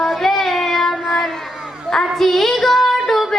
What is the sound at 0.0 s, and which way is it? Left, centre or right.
Child singing, centre.